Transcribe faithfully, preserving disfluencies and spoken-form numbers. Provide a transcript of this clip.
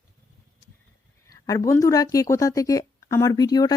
আর বন্ধুরা, কে কোথা থেকে আমার ভিডিওটা